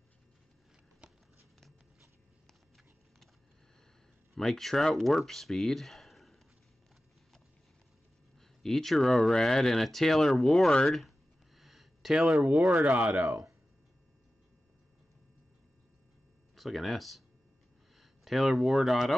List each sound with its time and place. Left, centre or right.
4.4 s speech: centre
8.4 s speech: centre
10.9 s a sound: centre
12.7 s speech: right
16.5 s speech: centre